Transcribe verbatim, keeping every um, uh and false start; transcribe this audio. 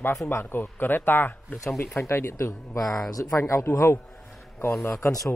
Ba phiên bản của Creta được trang bị phanh tay điện tử và giữ phanh auto hold. Còn cần số.